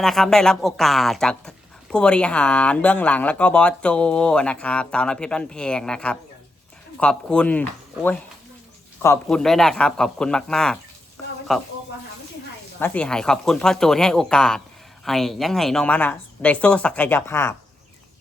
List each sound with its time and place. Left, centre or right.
0.0 s speech: centre
12.8 s speech: centre